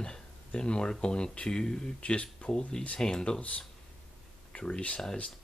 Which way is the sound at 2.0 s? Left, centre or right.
Left.